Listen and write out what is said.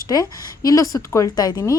ಅಷ್ಟೇ ಇಲ್ಲೂ ಸುತ್ಕೊಳ್ತಾ ಇದ್ದೀನಿ.